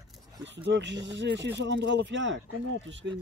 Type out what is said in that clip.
Het is verdorie, ze is al anderhalf jaar. Kom op, het is geen...